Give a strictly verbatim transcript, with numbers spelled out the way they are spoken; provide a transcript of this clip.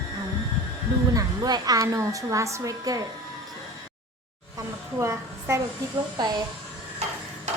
เอาดูหนังด้วยอาร์โนชวาสเวเกอร์ ตำบักถั่วใส่บักพริกลงไป